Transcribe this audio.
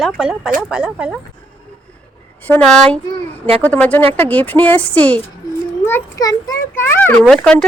পালাও পালাও পালাও পালাও। সোনাই, দেখো তোমার জন্য একটা গিফট নিয়ে এসেছি। Remote control car. Remote control.